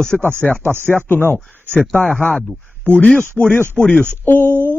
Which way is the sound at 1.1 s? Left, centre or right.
Left.